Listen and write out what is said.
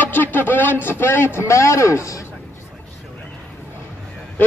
Subject of one's faith matters.